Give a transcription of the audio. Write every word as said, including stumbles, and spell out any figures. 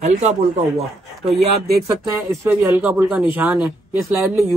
हल्का फुल्का हुआ। तो ये आप देख सकते हैं, इस पर भी हल्का फुल्का निशान है, ये स्लाइडली।